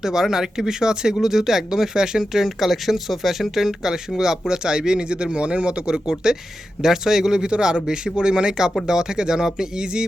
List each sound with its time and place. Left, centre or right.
0.0 s a man's voice: centre; by 5.8 s right
5.8 s speech: right
6.8 s speech: centre